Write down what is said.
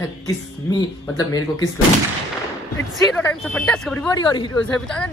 किस मी, मतलब मेरे को किस लो। It's hero time, so fantastic everybody और हीरोज है।